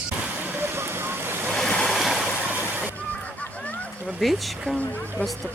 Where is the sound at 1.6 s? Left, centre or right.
Centre.